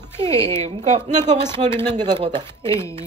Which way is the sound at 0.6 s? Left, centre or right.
Right.